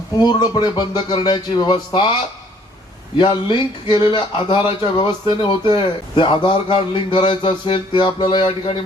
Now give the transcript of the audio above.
पूर्णपणे बंद करण्याची व्यवस्था या लिंक केलेल्या आधाराच्या व्यवस्थेने होते. ते आधार कार्ड लिंक करायचं असेल, ते आपल्याला या ठिकाणी.